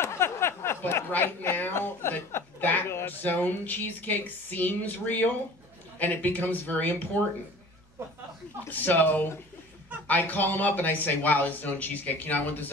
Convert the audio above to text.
But right now, that Zone cheesecake seems real, and it becomes very important. So I call him up and I say, wow, this Zone cheesecake. You know, I want the